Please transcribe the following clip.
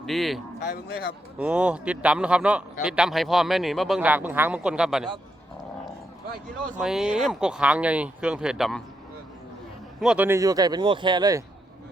ดี ใช่เบิ่งเลยครับ โอ้ติดดำนะครับเนาะติดดำให้พ่อแม่นี่มาเบิ่งดากเบิ่งหางเบิ่งก้นครับบัดนี้ 100 กิโล ไม่มกกหางใหญ่เครื่องเพชรดำ งัวตัวนี้อยู่ไกลเป็นงัวแค่เลย